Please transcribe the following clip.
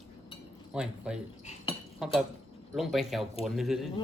โอ้ย ข้อย เฮาก็ลงไปแขวโกนซื่อๆ